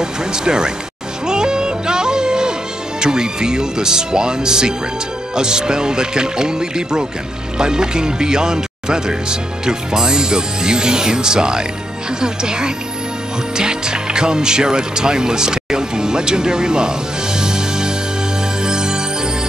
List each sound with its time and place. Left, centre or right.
0.0 s speech: centre
1.2 s music: centre
3.0 s speech: centre
18.6 s music: centre